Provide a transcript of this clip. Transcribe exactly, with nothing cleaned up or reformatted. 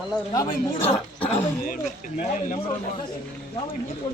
యాభై మూడు, యాభై మూడు, యాభై మూడు, యాభై మూడు.